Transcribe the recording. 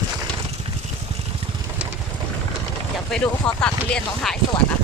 เดี๋ยวไปดูเขาตัดทุเรียนตรงท้ายสวนนะคะ